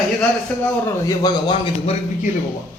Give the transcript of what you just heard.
हे झालं सगळं आवरणार. हे बघा, वांग्याचं भरीत बी केले बाबा.